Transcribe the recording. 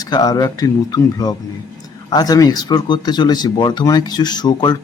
আজকে আরও একটি নতুন ভ্লগ নিয়ে। আজ আমি এক্সপ্লোর করতে চলেছি বর্ধমানের কিছু সো কল্ড।